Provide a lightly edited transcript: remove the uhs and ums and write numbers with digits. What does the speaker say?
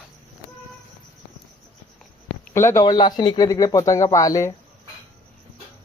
लय दवडला असेल इकडे तिकडे पतंग पाहिले.